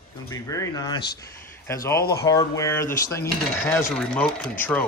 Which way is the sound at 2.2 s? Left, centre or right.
Centre.